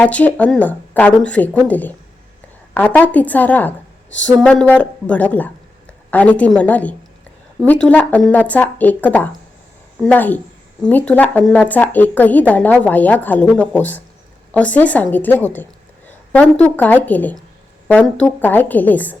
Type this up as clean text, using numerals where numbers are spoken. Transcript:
त्याचे अन्न काढून फेकून दिले. आता तिचा राग सुमनवर भडकला आणि ती म्हणाली, मी तुला अन्नाचा एकदा नाही, मी तुला अन्नाचा एकही दाणा वाया घालवू नकोस असे सांगितले होते, पण तू काय केले? पण तू काय केलेस?